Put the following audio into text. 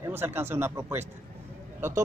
Hemos alcanzado una propuesta. Lo